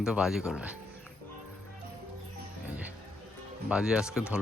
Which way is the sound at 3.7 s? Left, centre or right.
Centre.